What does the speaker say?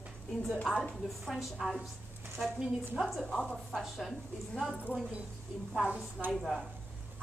In the Alps, the French Alps. That means it's not the art of fashion, it's not growing in Paris neither.